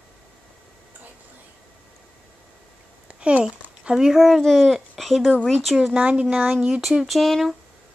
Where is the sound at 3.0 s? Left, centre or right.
Right.